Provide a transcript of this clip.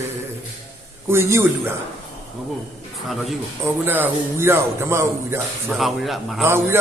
ကိုရင်ကြီးကိုလူတာ မဟုတ်ဘူးဆရာတော်ကြီးကို အော်ခုနကဟိုဝီရကိုဓမ္မဝီရ မဟာဝီရ မဟာဝီရ။